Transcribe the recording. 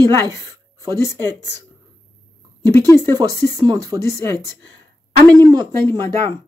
Life for this earth. The pikin stay for 6 months for this earth. How many months na the madam?